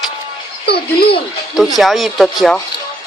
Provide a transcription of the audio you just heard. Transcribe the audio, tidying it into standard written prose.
ตูดอยู่นู่น ตัวเขียวหยิบตัวเขียว